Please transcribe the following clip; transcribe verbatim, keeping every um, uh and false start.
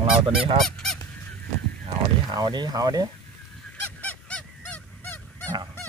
ของเราตอนนี้ครับ เอานี้เอานี้เอานี้